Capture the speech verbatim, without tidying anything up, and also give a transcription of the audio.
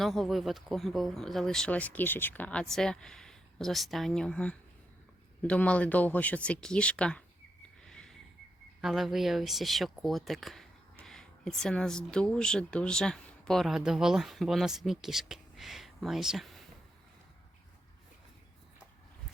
Одного виводку, бо залишилась кішечка, а це з останнього. Думали довго, що це кішка, але виявився, що котик. І це нас дуже-дуже порадувало, бо у нас одні кішки майже.